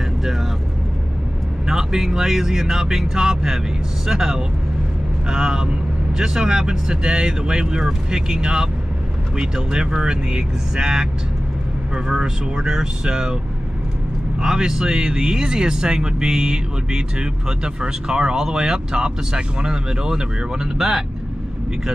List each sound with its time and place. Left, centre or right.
1.7 s speech: centre
14.4 s speech: centre